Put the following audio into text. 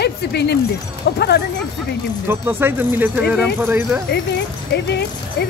Hepsi benimdi. O paranın hepsi benimdi. Toplasaydın millete veren parayı da. Evet.